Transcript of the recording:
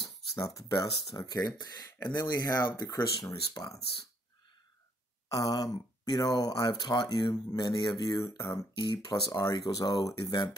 It's not the best, okay? And then we have the Christian response. You know, I've taught you, many of you, E plus R equals O, event.